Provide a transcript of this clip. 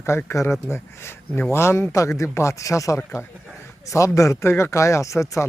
काय करत नाही, निवांत अगदी बादशासारखा आहे. साप धरतंय का काय असं चाल.